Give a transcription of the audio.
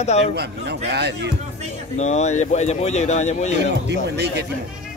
No, ella puede llegar, ella puede llegar. Timo, Timo, Timo.